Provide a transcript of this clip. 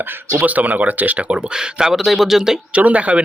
উপস্থাপনা করার চেষ্টা করবো। তারপরে তো এই পর্যন্তই, চলুন দেখাবেন।